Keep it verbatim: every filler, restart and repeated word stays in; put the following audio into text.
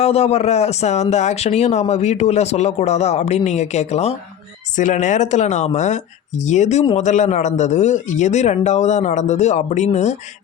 வர்ற ச அந்த ஆக்ஷனையும் நாம் வி டூவில் சொல்லக்கூடாதா அப்படின்னு நீங்கள் கேட்கலாம். சில நேரத்தில் நாம் எது முதல்ல நடந்தது, எது ரெண்டாவதாக நடந்தது அப்படின்னு.